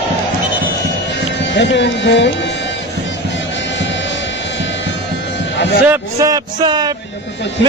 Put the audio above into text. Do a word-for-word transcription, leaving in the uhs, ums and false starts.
এবং গোল। Save, save, save.